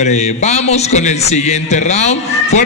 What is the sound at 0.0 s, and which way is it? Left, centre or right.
A man's voice, centre.